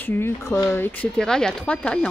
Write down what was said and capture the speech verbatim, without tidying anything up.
Sucre, et cetera. Il y a trois tailles.